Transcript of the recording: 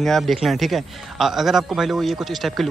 आप देख लेना, ठीक है। अगर आपको भाई लोग ये कुछ इस टाइप के।